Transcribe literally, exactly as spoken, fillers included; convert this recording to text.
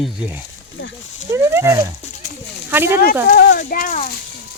যে হ্যাঁ। হাঁড়িতে ঢোকা।